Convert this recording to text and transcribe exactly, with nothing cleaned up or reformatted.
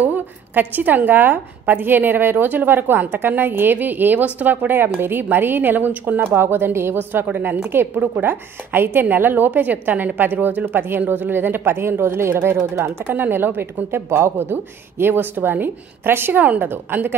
ఖచ్చితంగా పదిహేను ఇరవై రోజుల వరకు అంతకన్నా ఏవి ఏ వస్తువా కూడా మరీ మరీ నిలవ ఉంచుకున్నా బాగోదండి ఏ వస్తువా కూడా. అందుకే ఎప్పుడు కూడా అయితే నెల లోపే చెప్తానండి, పది రోజులు పదిహేను రోజులు లేదంటే పదిహేను రోజులు ఇరవై రోజులు అంతకన్నా నిలవ పెట్టుకుంటే బాగోదు ఏ వస్తువు అని, ఫ్రెష్గా ఉండదు. అందుకని.